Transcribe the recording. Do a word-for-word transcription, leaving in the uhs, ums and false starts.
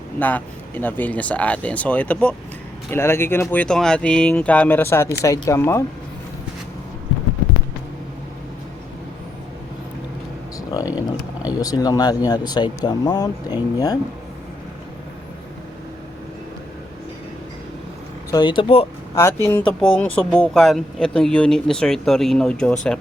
Na inavail niya sa atin. So ito po, ilalagay ko na po itong ating camera sa ating side cam mount. So ayun, ayusin lang natin yung ating side cam mount. And yan. So ito po, atin to pong subukan itong unit ni Sir Torino Joseph.